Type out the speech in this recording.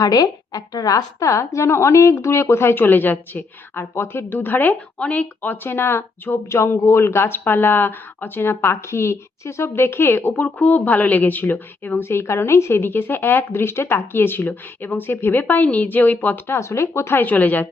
ধারে একটা রাস্তা যেন অনেক দূরে কোথায় চলে যাচ্ছে, আর পথের দুধারে অনেক অচেনা ঝোপ জঙ্গল, গাছপালা, অচেনা পাখি, সেসব দেখে অপুর খুব ভালো লেগেছিলো এবং সেই কারণেই সেদিকে সে এক দৃষ্টে তাকিয়েছিল এবং সে ভেবে পায়নি যে ওই পথটা আসলে কোথায় চলে যাচ্ছে।